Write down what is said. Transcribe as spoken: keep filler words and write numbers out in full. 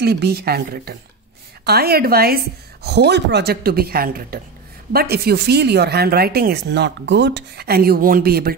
Be handwritten. I advise whole project to be handwritten. But if you feel your handwriting is not good and you won't be able